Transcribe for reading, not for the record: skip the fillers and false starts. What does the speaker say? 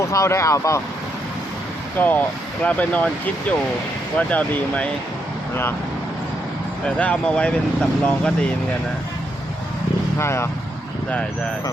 เข้าได้เอาเปล่า ก็เราไปนอนคิดอยู่ว่าจะเอาดีไหม เหรอ แต่ถ้าเอามาไว้เป็นสำรองก็ดีเหมือนกันนะ ใช่เหรอ ได้ได้